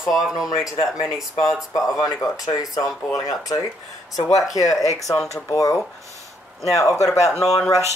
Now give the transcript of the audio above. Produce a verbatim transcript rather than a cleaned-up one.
Five normally to that many spuds, but I've only got two, so I'm boiling up two. So whack your eggs on to boil. Now I've got about nine rashers.